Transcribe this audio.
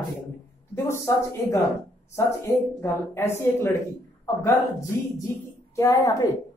Article में। तो देखो सच a girl, such a girl, ऐसी एक लड़की। अब गर्ल जी, जी क्या है यहाँ पे?